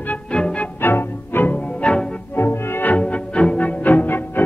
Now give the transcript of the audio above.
(no speech)